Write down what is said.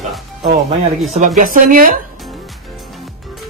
Oh, banyak lagi. Sebab biasanya.